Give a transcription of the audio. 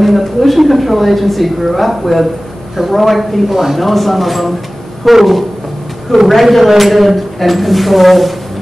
Mean, the Pollution Control Agency grew up with heroic people, I know some of them, who regulated and controlled.